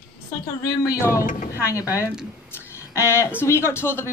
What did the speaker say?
It's like a room where you all hang about. So we got told that we